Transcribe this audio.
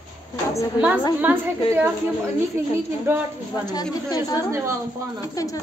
منٛزٕ ہیٚکِو تُہۍ اَتھ یِم نِکۍ نِکۍ نِکۍ نِکۍ ڈاٹ ہِوۍ بَنٲوِتھ۔